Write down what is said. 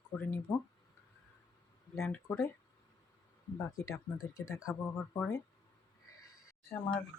করে নিব। ব্লেন্ড করে বাকিটা আপনাদেরকে দেখাবো আবার পরে। আমার।